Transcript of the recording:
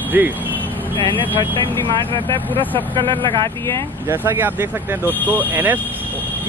जी। NS हर time demand रहता है, पूरा सब कलर लगा दिए हैं। जैसा कि आप देख सकते हैं दोस्तों, NS की।